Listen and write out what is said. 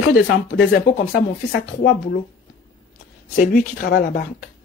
Des impôts comme ça, mon fils a trois boulots. C'est lui qui travaille à la banque.